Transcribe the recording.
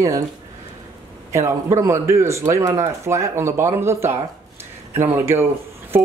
In, and what I'm going to do is lay my knife flat on the bottom of the thigh, and I'm going to go